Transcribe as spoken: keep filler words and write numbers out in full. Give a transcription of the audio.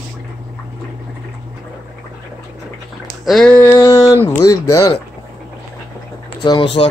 And we've done it. It's almost like